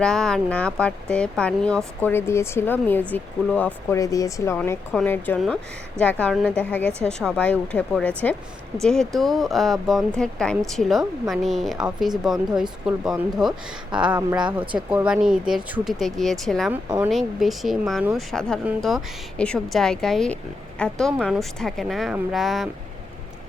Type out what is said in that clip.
আর না পারতে পানি অফ করে দিয়েছিল, মিউজিকগুলো অফ করে দিয়েছিল অনেকক্ষণের জন্য, যার কারণে দেখা গেছে সবাই উঠে পড়েছে। যেহেতু বন্ধের টাইম ছিল, মানে অফিস বন্ধ, স্কুল বন্ধ, আমরা হচ্ছে কোরবানি ঈদের ছুটিতে গিয়েছিলাম। অনেক বেশি মানুষ, সাধারণত এসব জায়গায় এত মানুষ থাকে না। আমরা।